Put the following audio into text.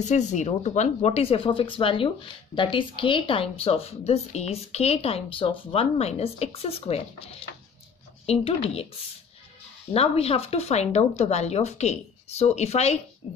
This is 0 to 1. What is f of x value? That is k times of, this is k times of 1 minus x square into dx. Now we have to find out the value of k. So if I